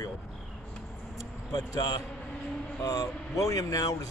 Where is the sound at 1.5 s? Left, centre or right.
Left.